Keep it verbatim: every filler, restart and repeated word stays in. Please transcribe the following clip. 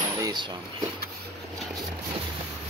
These from.